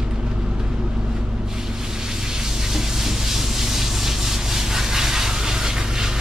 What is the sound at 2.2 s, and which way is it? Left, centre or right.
Steam, right.